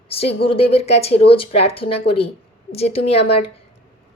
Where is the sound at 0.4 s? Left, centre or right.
Left.